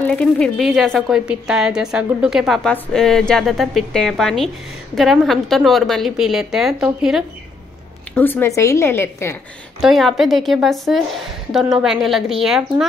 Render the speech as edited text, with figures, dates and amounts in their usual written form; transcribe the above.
लेकिन फिर भी जैसा कोई पीता है, जैसा गुड्डू के पापा ज़्यादातर पीते हैं पानी गर्म, हम तो नॉर्मली पी लेते हैं, तो फिर उसमें से ही ले लेते हैं। तो यहाँ पे देखिए बस दोनों बहनें लग रही हैं अपना।